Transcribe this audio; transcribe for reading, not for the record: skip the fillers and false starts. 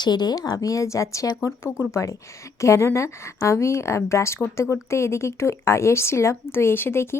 সেরে আমি যাচ্ছি এখন পুকুর পাড়ে, কেননা আমি ব্রাশ করতে করতে এদিকে একটু এসছিলাম, তো এসে দেখি।